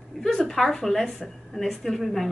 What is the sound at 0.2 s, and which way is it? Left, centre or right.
A woman's voice, centre.